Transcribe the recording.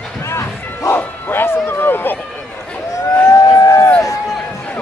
Grass on the ground.